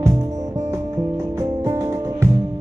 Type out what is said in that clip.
(no speech)